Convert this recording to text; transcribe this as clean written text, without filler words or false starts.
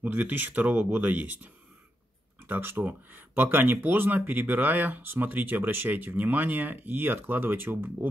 У 2002 года есть. Так что пока не поздно, перебирая, смотрите, обращайте внимание и откладывайте.